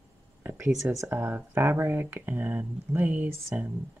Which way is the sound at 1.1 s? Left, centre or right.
Right.